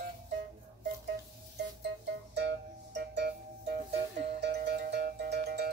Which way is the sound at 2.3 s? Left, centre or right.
Right.